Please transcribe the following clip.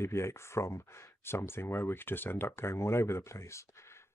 Deviate from something where we could just end up going all over the place.